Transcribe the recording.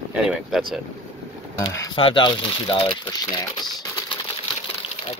Anyway, that's it. $5 and $2 for snacks. I